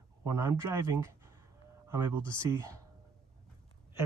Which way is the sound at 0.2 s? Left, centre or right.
Centre.